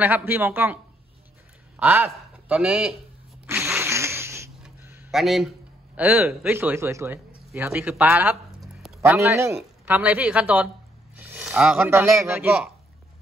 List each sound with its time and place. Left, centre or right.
0.0 s speech: centre
1.8 s a man's voice: centre
3.4 s a sound: centre
5.9 s speech: centre